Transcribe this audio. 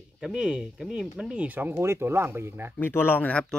ก็มี มันมีอีกสองคู่ที่ตัวรองไปอีกนะ มีตัวรองนะครับ ตัว